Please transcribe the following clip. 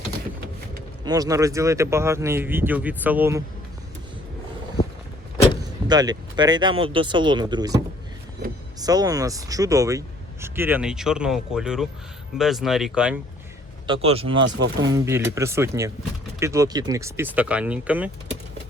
Можна розділити багажний відділ від салону. Далі перейдемо до салону, друзі. Салон у нас чудовий, шкіряний, чорного кольору, без нарікань. Також у нас в автомобілі присутній підлокітник з підстаканниками.